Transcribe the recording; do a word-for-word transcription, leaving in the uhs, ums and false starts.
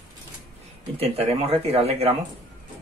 Intentaremos retirarle el gramo.